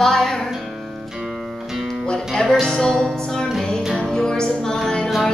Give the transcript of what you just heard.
Fire. Whatever souls are made of, yours and mine are.